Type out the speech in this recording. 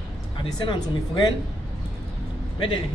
A de sɛn am to mi frɛn, mek dɛn